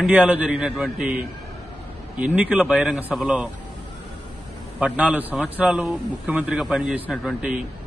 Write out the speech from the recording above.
ఇండియాలో జరిగినటువంటి ఎన్నికల బహిరంగ సభలో 14 సంవత్సరాలు ముఖ్యమంత్రిగా పనిచేసినటువంటి